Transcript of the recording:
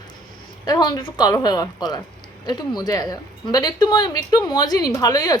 এখন একটু কালো হয়ে গেছে কালার, একটু মজে আছে, বাট একটু মজেনি, ভালোই আছে।